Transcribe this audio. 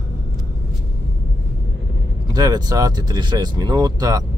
9 sati 36 minuta.